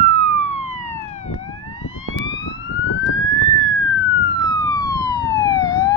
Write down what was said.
(no speech)